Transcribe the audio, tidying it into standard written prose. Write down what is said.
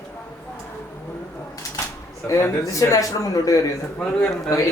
ലേശം മുന്നോട്ട് കയറി.